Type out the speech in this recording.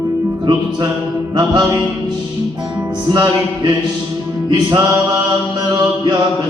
Wkrótce na pamięć znali pieśń i sama melodia.